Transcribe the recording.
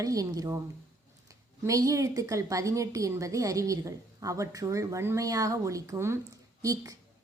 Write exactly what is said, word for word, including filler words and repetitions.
என்கிறோம். மெய்யெழுத்துக்கள் பதினெட்டு என்பதை அறிவீர்கள். அவற்றுள் வன்மையாக ஒலிக்கும் இக்.